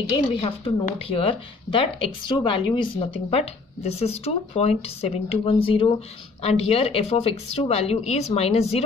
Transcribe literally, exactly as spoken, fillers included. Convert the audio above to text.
Again we have to note here that x two value is nothing but this is two point seven two one zero, and here f of x two value is minus zero.